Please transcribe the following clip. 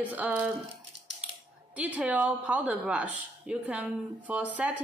It's a detail powder brush. You can for setting.